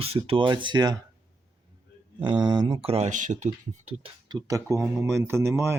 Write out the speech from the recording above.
Ситуація ну, краще. Тут такого моменту немає.